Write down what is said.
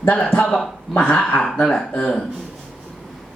นั่นแหละเท่ากับมหาอัดนั่นแหละ